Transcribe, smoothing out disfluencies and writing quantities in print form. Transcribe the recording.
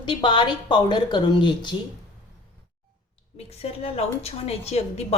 अगदी बारीक पावडर करून घ्यायची. मिक्सरला लावून छान याची अगदी.